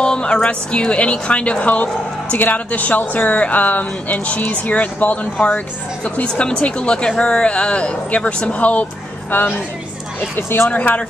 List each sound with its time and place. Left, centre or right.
0.0 s speech: centre
6.2 s speech: left
10.7 s speech: left